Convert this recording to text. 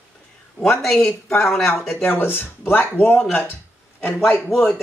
One thing he found out that there was black walnut and white wood.